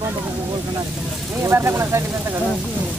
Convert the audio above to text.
ᱱᱤᱭᱟᱹ ᱵᱟᱨ ᱠᱷᱚᱱ side defence ᱠᱟᱱᱟ᱾